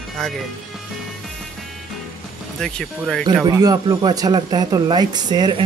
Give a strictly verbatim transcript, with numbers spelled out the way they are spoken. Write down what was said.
आगे। देखिए पूरा इटावा। अगर वीडियो आप लोग को अच्छा लगता है तो लाइक, शेयर।